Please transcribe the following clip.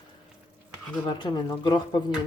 Zobaczymy, no groch powinien.